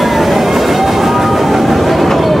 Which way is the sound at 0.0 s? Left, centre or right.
Centre.